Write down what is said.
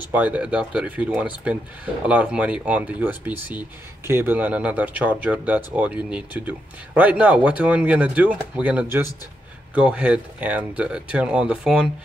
Buy the adapter if you don't want to spend a lot of money on the USB-C cable and another charger. That's all you need to do. Right now, what I'm gonna do, we're gonna just go ahead and turn on the phone.